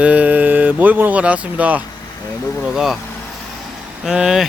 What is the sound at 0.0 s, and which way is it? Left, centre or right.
Speech, centre.